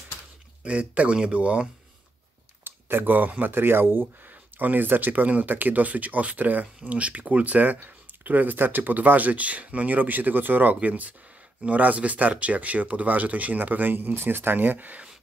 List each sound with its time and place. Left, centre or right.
0.7 s speech: right
2.6 s speech: right